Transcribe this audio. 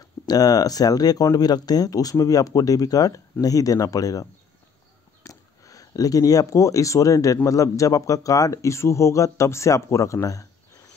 Salary account भी रखते हैं तो उसमें भी आपको डेबिट कार्ड नहीं देना पड़ेगा। लेकिन ये आपको इंश्योरेंस डेट मतलब जब आपका कार्ड इशू होगा तब से आपको रखना है।